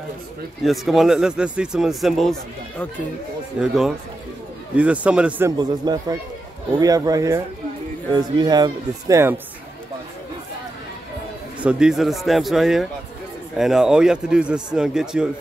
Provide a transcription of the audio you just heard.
Yes, come on, let's see some of the symbols. Okay. Here you go. These are some of the symbols. As a matter of fact, what we have right here is we have the stamps. So these are the stamps right here. And all you have to do is just get your.